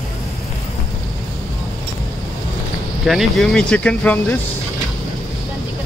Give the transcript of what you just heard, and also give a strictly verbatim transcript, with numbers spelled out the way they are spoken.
Can you give me chicken from this?